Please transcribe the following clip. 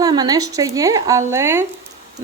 У мене ще є, але.